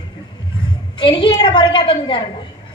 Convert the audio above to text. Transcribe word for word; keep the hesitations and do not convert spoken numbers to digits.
എനിക്ക് ഇങ്ങനെ പുരയ്ക്കകത്തൊന്നും കയറണ്ട.